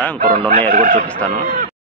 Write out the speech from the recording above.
ఇంకో రెండు ఉన్నాయి, అది కూడా చూపిస్తాను.